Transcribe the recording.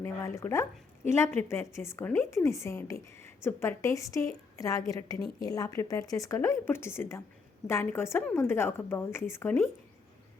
వాళ్ళు కూడా ఇలా ప్రిపేర్ చేసుకొని తినేసేయండి. సూపర్ టేస్టీ రాగి రొట్టెని ఎలా ప్రిపేర్ చేసుకోవాలో ఇప్పుడు చూసిద్దాం. దానికోసం ముందుగా ఒక బౌల్ తీసుకొని.